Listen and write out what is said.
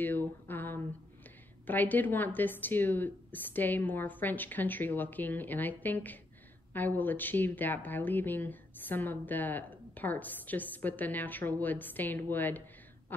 But I did want this to stay more French country looking, and I think I will achieve that by leaving some of the parts just with the natural wood, stained wood.